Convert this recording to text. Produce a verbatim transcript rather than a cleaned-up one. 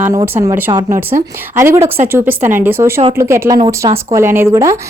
Notes అనమాట, short notes. అది కూడా ఒకసారి చూపిస్తానండి. సో షార్ట్లోకి ఎట్లా నోట్స్ రాసుకోవాలి అనేది కూడా.